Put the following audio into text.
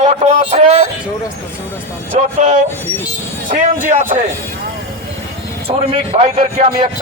auto আছে, যত CNG আছে, শ্রমিক ভাইদেরকে আমি একটা